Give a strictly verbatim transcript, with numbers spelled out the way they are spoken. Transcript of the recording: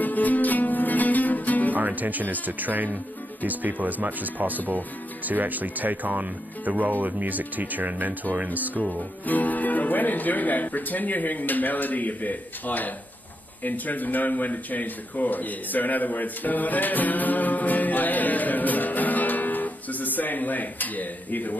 Our intention is to train these people as much as possible to actually take on the role of music teacher and mentor in the school. But when in doing that, pretend you're hearing the melody a bit. Oh, yeah. In terms of knowing when to change the chord. Yeah. So in other words, Oh, yeah. So it's the same length. Yeah. Either way.